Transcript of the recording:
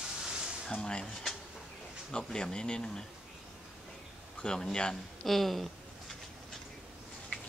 ทำไงนะ ลบเหลี่ยมนี้นิดนึงนะ เผื่อมันยัน อืม